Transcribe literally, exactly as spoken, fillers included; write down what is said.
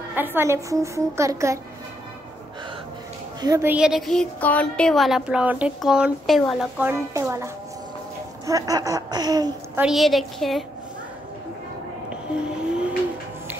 अरफा ने फू फू कर कर। यहाँ पे ये देखिए कांटे वाला प्लांट है, कांटे वाला कांटे वाला। और ये देखिए।